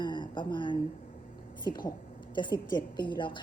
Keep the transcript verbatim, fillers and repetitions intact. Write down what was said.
ประมาณ สิบหก จะ สิบเจ็ด ปีแล้วค่ะ